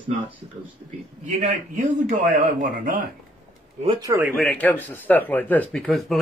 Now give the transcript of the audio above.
Not supposed to be. You know, you're the guy I want to know. Literally, when it comes to stuff like this, because